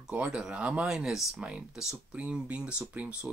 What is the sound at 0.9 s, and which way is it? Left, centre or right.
Speech, centre.